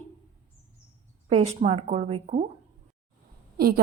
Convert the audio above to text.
Paste ಮಾಡ್ಕೊಳ್ಬೇಕು. ಈಗ.